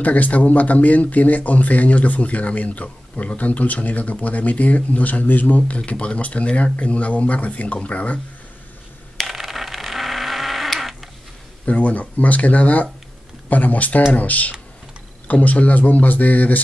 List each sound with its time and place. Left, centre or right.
0.0 s speech: left
5.9 s speech: left
9.3 s sheep: centre
11.6 s speech: left